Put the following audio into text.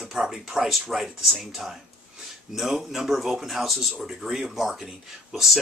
The property priced right at the same time. No number of open houses or degree of marketing will sell.